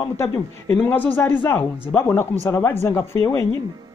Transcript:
Mutabyumva, intumwa zo zari zahunze, babona ku musaraba bagize ngo apfuye wenyine.